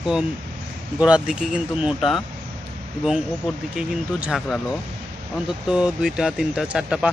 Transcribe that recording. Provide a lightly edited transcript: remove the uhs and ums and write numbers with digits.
কম গোড়ার দিকে কিন্তু মোটা এবং উপর দিকে কিন্তু ঝাঁকড়ালো। অন্তত 2টা 3টা 4টা।